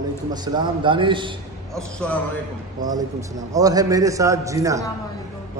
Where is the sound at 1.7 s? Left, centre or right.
Centre.